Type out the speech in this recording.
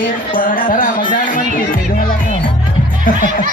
Tara, magdaan man kit, kay duha lang ko.